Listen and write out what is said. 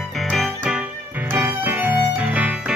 (no speech)